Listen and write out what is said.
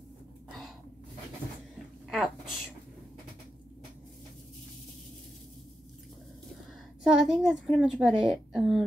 Ouch. So I think that's pretty much about it.